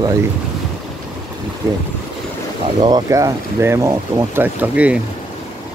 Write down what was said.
Ahí. Okay. Acá vemos cómo está esto aquí.